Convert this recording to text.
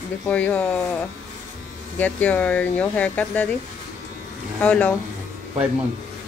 Before you get your new haircut, Daddy? How long? 5 months.